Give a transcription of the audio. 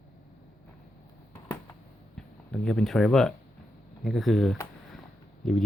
ตรงนี้ก็เป็น Trevor นี่ก็คือ DVD.